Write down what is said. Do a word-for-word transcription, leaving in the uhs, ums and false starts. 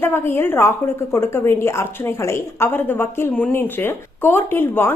இந்த வகையில் ராகுலுக்கு கொடுக்க வேண்டிய அர்ச்சனைகளை அவரது வக்கீல் முன்னின்று கோர்ட்டில்.